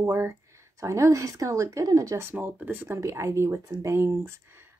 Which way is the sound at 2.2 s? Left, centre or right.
Right.